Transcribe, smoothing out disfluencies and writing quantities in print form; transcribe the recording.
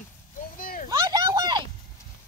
Go over there. Run that way.